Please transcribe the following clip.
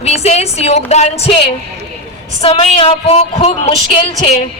વિશેષ યોગદાન છે. સમય આપવો ખૂબ મુશ્કેલ છે.